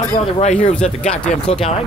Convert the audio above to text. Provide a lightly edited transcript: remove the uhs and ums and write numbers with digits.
My brother right here was at the goddamn cookout. I